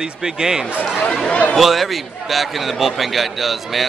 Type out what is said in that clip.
These big games. Well, every back end of the bullpen guy does, man.